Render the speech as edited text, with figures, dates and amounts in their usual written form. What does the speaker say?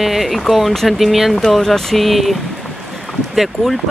Y con sentimientos así de culpa.